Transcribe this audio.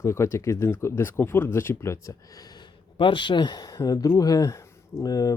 Викликати якийсь дискомфорт, зачіплятися. Перше, друге.